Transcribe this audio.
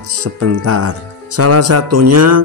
sebentar. Salah satunya